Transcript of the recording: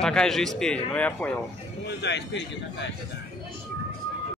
Такая же и спереди, но я понял. Ну да, и спереди такая же, да.